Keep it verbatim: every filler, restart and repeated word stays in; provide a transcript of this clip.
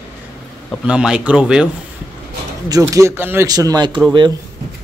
अपना माइक्रोवेव, जो कि है कन्वेक्शन माइक्रोवेव।